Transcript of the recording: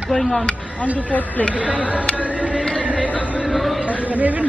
Going on to fourth place. Raven.